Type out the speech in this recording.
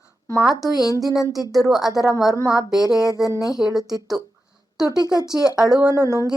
ಮಾತು ಎಂದಿನಂತಿದ್ದರೂ ಅದರ ಮರ್ಮ ಬೇರೆಯದನ್ನೇ ಹೇಳುತ್ತಿತ್ತು. ತುಟಿಕಚ್ಚಿ ಅಳುವನ್ನು ನುಂಗಿ.